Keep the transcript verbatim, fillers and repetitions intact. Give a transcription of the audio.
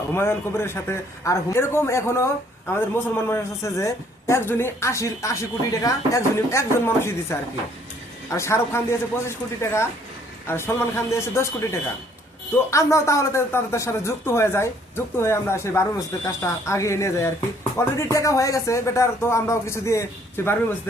হুমায়ুন কবিরের সাথে। আর এরকম এখনো আমাদের মুসলমান মানুষ আছে যে একজনই আশি আশি কোটি টাকা একজনই একজন মানুষই দিছে আর কি। আর শাহরুখ খান দিয়েছে পঁচিশ কোটি টাকা, আর সলমান খান দিয়েছে দশ কোটি টাকা। তো আমরাও তাহলে তাদের সাথে যুক্ত হয়ে যাই, যুক্ত হয়ে আমরা সেই বাবরি মসজিদের কাজটা আগিয়ে নিয়ে যাই আর কি। অলরেডি টাকা হয়ে গেছে বেটার, তো আমরাও কিছু দিয়ে সেই বাবরি মসজিদ।